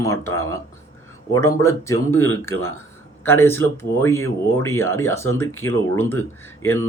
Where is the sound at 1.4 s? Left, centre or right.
Centre.